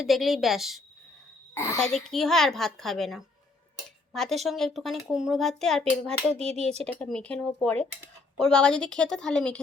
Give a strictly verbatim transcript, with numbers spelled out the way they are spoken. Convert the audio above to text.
দেখলেই ব্যাস, মাথায় যে কী হয়, আর ভাত খাবে না। ভাতের সঙ্গে একটুখানি কুমড়ো ভাতে আর পেঁপে ভাতেও দিয়ে দিয়েছি, এটাকে মেখে নেবো পরে। ওর বাবা যদি খেত তাহলে মেখে।